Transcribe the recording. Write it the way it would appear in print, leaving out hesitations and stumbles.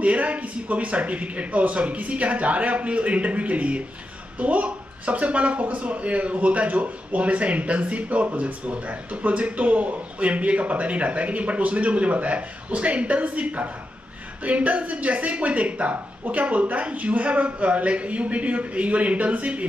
दे रहा है किसी को भी सर्टिफिकेट, सॉरी किसी के यहाँ जा रहे हैं अपनी इंटरव्यू के लिए, तो वो सबसे पहला फोकस होता है जो वो हमेशा इंटर्नशिप पे और प्रोजेक्ट्स पे होता है। तो प्रोजेक्ट तो एमबीए का पता नहीं रहता है कि नहीं, बट उसने जो मुझे बताया उसका इंटर्नशिप का था। तो इंटर्नशिप जैसे ही कोई देखता वो क्या बोलता है, you have like you did your internship।